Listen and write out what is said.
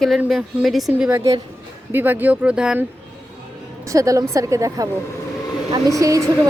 Medicine বিভাগের বিভাগীয় প্রধান মোর্শেদ আলম স্যারকে দেখাবো। আমি সেই ছোট।